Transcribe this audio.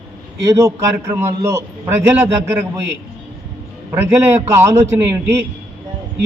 ఏదో కార్యక్రమాల్లో ప్రజల దగ్గరకు పోయి ప్రజల యొక్క ఆలోచన ఏమిటి?